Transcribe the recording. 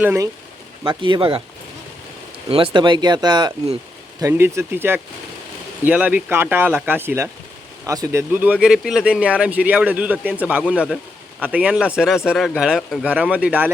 नाही. बाकी हे बघा, मस्तपैकी आता थंडीचं तिच्या याला बी काटा आला काशीला. असू द्या, दूध वगैरे पिलं त्यांनी आरामशीर, एवढ्या दुधात त्यांचं भागून जातं. आता यांना सरळ सरळ घरामध्ये डाल्या.